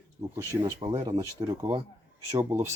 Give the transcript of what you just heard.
Двоплощинна шпалера на 4 рукава. Все було.